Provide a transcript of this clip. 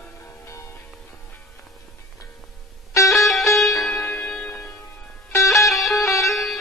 (no speech)